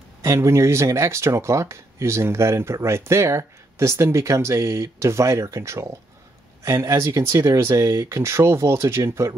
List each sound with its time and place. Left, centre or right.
0.2 s speech: right
7.2 s speech: right